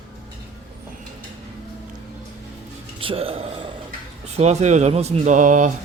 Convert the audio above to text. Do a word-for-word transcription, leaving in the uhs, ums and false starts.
자, 수고하세요. 잘 먹습니다.